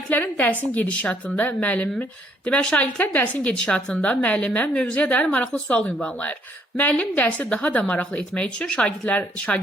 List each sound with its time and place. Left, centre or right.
0.1 s a woman's voice: left